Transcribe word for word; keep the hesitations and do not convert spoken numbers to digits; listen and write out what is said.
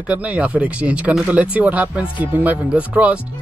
करने या फिर एक्सचेंज करने। तो let's see what happens, keeping my fingers crossed.